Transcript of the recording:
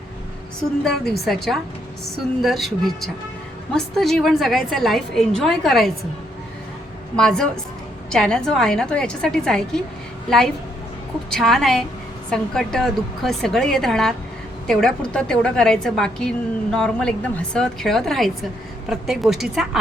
सुंदर दिवसाच्या सुंदर शुभेच्छा. मस्त जीवन जगायचं, लाईफ एन्जॉय करायचं. माझं चॅनल जो आहे ना, तो याच्यासाठीच आहे की लाईफ खूप छान आहे. संकट, दुःख सगळं येत राहणार, तेवढ्यापुरतं तेवढं करायचं, बाकी नॉर्मल एकदम हसत खेळत राहायचं. प्रत्येक गोष्टीचा.